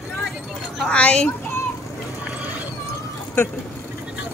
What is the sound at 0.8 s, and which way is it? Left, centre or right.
Speech, centre.